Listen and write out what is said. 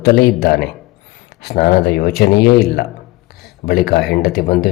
ಇದ್ದಾನೆ. ಸ್ನಾನದ ಯೋಚನೆಯೇ ಇಲ್ಲ. ಬಳಿಕ ಹೆಂಡತಿ ಬಂದು.